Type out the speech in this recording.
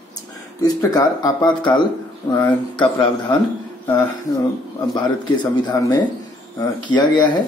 तो इस प्रकार आपातकाल का प्रावधान भारत के संविधान में किया गया है।